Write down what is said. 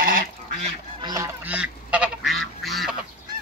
(no speech)